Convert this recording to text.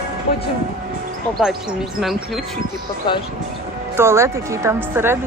Потім побачимо, візьмемо ключик і покажемо. Туалет, який там всередині.